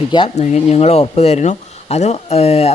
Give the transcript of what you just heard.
ഞങ്ങൾ ഉറപ്പ് തരുന്നു. അത്.